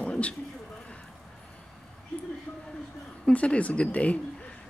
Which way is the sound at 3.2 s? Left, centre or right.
Left.